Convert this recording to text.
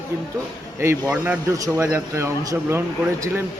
কিন্তু এই বর্ণাঢ্য শোভাযাত্রায় অংশগ্রহণ করেছিলেন।